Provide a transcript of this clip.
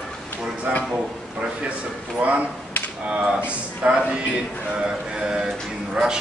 For example, Professor Tuan studied in Russia.